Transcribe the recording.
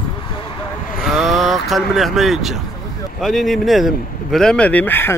Aqa mliḥ ma yeǧǧa. Ad nini bnadem, bla ma ad imeḥḥen.